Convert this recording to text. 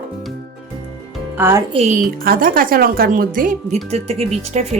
আর এই আদা কাঁচা লঙ্কার মধ্যে ভিতর থেকে বীজটা ফেলে।